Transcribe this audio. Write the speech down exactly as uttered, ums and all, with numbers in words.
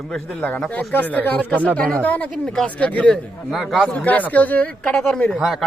বেশি দিন লাগে না, পরশু দিন এক গাছ থেকে লাগে। আরেক গাছে টানা দেওয়া নাকি গাছকে ঘিরে? না, গাছ ঘিরে না। গাছকে ওই যে কাটাতার মেরে? হ্যাঁ।